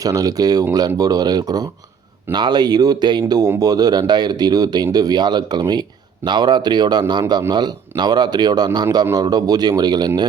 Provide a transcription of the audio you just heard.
சேனலுக்கு உங்களை அன்போடு வரவேற்கிறோம். நாளை 25/9/2025 வியாழக்கிழமை நவராத்திரியோட நான்காம் நாள். நவராத்திரியோட நான்காம் நாளோட பூஜை முறைகள் என்ன?